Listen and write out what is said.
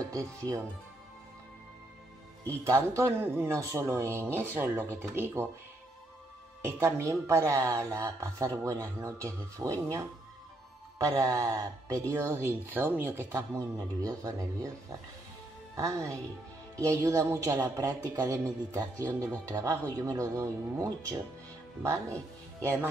Protección. Y tanto no solo en eso, es lo que te digo, es también para pasar buenas noches de sueño, para periodos de insomnio que estás muy nervioso, nerviosa. Ay, y ayuda mucho a la práctica de meditación de los trabajos, yo me lo doy mucho, ¿vale? Y además